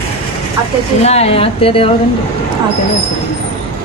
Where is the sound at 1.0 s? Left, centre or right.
Left.